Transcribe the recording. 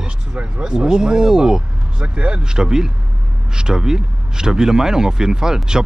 Ich zu sein, so weißt du, was ich meine? Aber ich sag dir ehrlich. Stabil. Stabil. Stabile Meinung auf jeden Fall. Ich habe